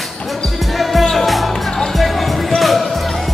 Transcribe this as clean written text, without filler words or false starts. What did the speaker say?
Ale musimy zebrać! Bartek,